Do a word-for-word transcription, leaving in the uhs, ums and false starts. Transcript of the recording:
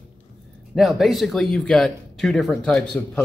Now, basically, you've got two different types of posts.